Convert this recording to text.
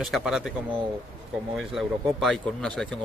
Escaparate como es la Eurocopa y con una selección.